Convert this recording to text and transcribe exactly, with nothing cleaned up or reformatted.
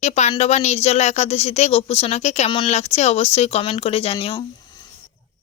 পাণ্ডবা নির্জলা একাদশীতে গোপুসোনাকে কেমন লাগছে অবশ্যই কমেন্ট করে জানিও।